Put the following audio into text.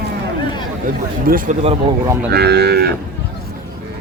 এই বৃহস্পতিবার বড় গরু আমদানি হয়।